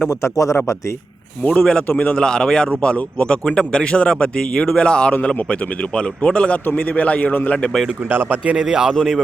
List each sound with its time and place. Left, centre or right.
0.1 s a man's voice: left
1.5 s speech: centre
2.6 s speech: left
8.1 s speech: right
8.4 s speech: centre